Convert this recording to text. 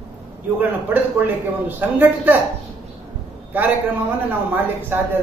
ಇವುಗಳನ್ನು ಪಡೆದುಕೊಳ್ಳಲಿಕ್ಕೆ ಒಂದು ಸಂಘಟಿತ ಕಾರ್ಯಕ್ರಮವನ್ನು ನಾವು ಮಾಡಲಿಕ್ಕೆ ಸಾಧ್ಯ.